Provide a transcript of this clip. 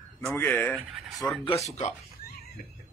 ನಮಗೆ ಸ್ವರ್ಗ ಸುಖ.